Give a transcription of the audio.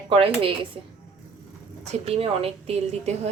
কড়াই হয়ে গেছে। মাছের ডিমে অনেক তেল দিতে হয়।